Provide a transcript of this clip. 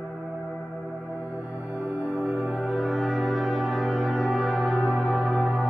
(no speech)